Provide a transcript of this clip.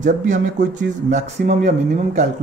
जब भी हमें कोई चीज़ मैक्सिमम या मिनिमम कैलकुलेट